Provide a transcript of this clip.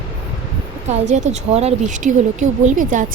কাল যে এত ঝড় আর বৃষ্টি হলো, কেউ বলবে যে আজ